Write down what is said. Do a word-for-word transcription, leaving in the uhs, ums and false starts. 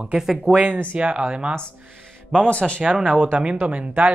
Con qué frecuencia, además, vamos a llegar a un agotamiento mental.